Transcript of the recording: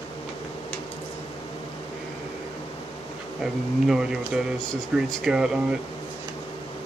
I have no idea what that is. It says Great Scott on it.